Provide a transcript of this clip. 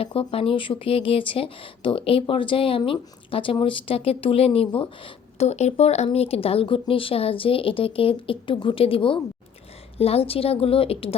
দেখো পানিও শুকিয়ে গিয়েছে। তো এই পর্যায়ে আমি কাঁচামরিচটাকে তুলে নিব। তো এরপর আমি একটি ডাল ঘুটনির সাহায্যে এটাকে একটু ঘুটে দিব। লাল চিরাগুলো একটু।